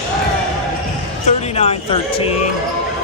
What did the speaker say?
39-13.